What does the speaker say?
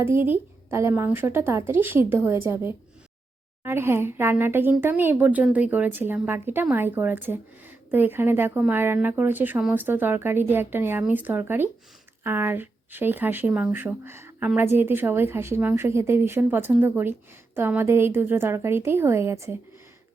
দিয়ে দিই, তাহলে মাংসটা তাড়াতাড়ি সিদ্ধ হয়ে যাবে। আর হ্যাঁ, রান্নাটা কিন্তু আমি এই পর্যন্তই করেছিলাম, বাকিটা মাই করেছে। তো এখানে দেখো মা রান্না করেছে সমস্ত তরকারি দিয়ে একটা নিরামিষ তরকারি আর সেই খাসির মাংস। আমরা যেহেতু সবাই খাসির মাংস খেতে ভীষণ পছন্দ করি, তো আমাদের এই দুটো তরকারিতেই হয়ে গেছে।